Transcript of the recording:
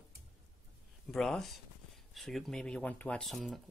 broth. So maybe you want to add some